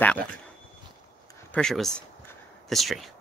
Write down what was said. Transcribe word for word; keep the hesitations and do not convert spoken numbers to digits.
That one. Pretty sure it was this tree.